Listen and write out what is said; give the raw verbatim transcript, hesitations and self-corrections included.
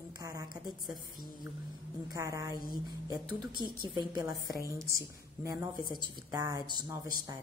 Encarar cada desafio, encarar aí é tudo que, que vem pela frente, né? Novas atividades, novas tarefas.